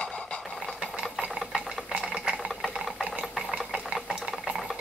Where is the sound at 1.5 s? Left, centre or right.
Right.